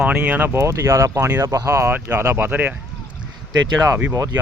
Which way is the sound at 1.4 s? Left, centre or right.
Right.